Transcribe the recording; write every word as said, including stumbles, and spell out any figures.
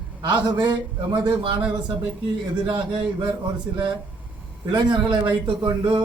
ஆகவே எமது மாநகர சபைக்கு எதிராக இவர் ஒரு சில இளைஞர்களை வைத்துக்கொண்டு.